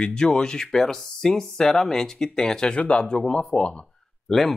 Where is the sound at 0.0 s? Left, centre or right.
Centre.